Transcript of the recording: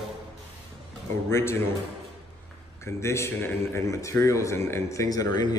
Original condition and materials and things that are in here.